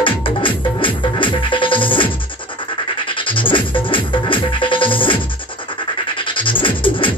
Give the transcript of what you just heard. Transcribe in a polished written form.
(no speech)